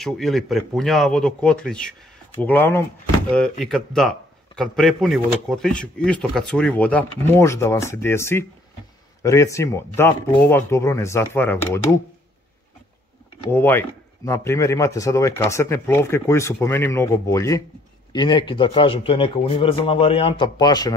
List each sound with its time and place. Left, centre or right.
0.0 s speech: centre
13.5 s a man's voice: centre